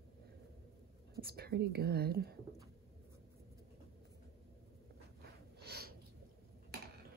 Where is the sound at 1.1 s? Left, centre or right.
Right.